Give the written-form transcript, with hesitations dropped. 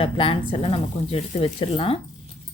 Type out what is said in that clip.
Plants எல்லாம் நம்ம கொஞ்சம் எடுத்து வச்சிடலாம்.